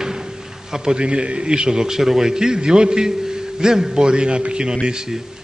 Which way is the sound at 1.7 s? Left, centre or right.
Centre.